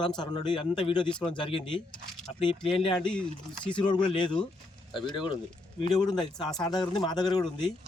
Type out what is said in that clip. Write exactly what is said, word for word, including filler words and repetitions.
Sir ఉన్నాడు, అంతా video తీసుకోవడం జరిగింది. అప్పుడు ఈ plane land, CC road కూడా లేదు. ఆ వీడియో కూడా ఉంది. వీడియో కూడా ఉంది, ఆ సార్ దగ్గర ఉంది, మా దగ్గర కూడా ఉంది.